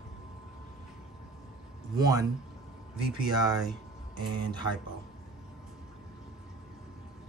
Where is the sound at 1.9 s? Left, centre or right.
Centre.